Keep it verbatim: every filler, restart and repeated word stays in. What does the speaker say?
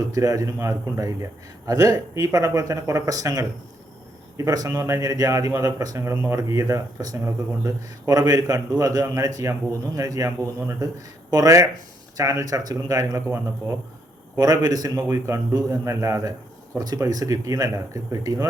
പൃഥ്വിരാജിനും ആർക്കും ഉണ്ടായില്ല. അത് ഈ പറഞ്ഞ പോലെ തന്നെ കുറേ പ്രശ്നങ്ങൾ, ഈ പ്രശ്നം എന്ന് പറഞ്ഞു കഴിഞ്ഞാൽ ജാതി മത പ്രശ്നങ്ങളും വർഗീയത പ്രശ്നങ്ങളൊക്കെ കൊണ്ട് കുറേ പേര് കണ്ടു. അത് അങ്ങനെ ചെയ്യാൻ പോകുന്നു, ഇങ്ങനെ ചെയ്യാൻ പോകുന്നു പറഞ്ഞിട്ട് കുറേ ചാനൽ ചർച്ചകളും കാര്യങ്ങളൊക്കെ വന്നപ്പോൾ കുറേ പേര് സിനിമ പോയി കണ്ടു എന്നല്ലാതെ കുറച്ച് പൈസ കിട്ടിയെന്നല്ലാതെ കിട്ടിയെന്ന്.